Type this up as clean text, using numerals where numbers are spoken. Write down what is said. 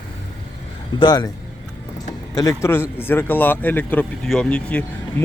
Далі. Електрозеркала, електропідйомники.